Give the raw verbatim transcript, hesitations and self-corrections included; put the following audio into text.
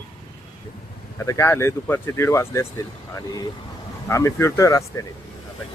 आता काय आलंय, दुपारचे दीड वाजले असतील आणि आम्ही फिरतोय रस्त्याने आता.